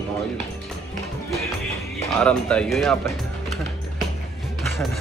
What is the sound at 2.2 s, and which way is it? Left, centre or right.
Speech, centre.